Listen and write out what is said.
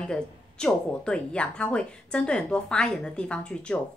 一个救火队一样，它会针对很多发炎的地方去救火。